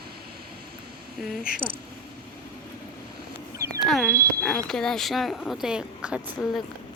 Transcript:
Şu. Tamam arkadaşlar, odaya katıldık.